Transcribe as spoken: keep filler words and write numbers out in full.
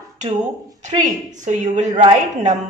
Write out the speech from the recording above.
two, three. So you will write number.